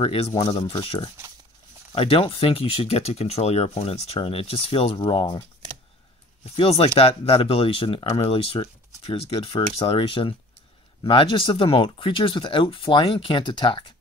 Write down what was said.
Is one of them for sure. I don't think you should get to control your opponent's turn. It just feels wrong. It feels like that ability shouldn't. Armillary Sphere is good for acceleration. Magus of the Moat. Creatures without flying can't attack.